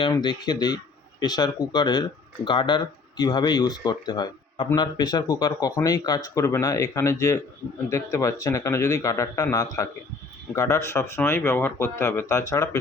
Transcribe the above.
আমি দেখিয়ে দিই প্রেসার কুকারের গার্ডার কীভাবে ইউজ করতে হয়। আপনার প্রেসার কুকার কখনোই কাজ করবে না এখানে যে দেখতে পাচ্ছেন, এখানে যদি গার্ডারটা না থাকে। গার্ডার সবসময়ই ব্যবহার করতে হবে, তাছাড়া।